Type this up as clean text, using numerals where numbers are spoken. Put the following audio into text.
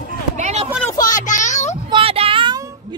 They don't put fall down. Fall down.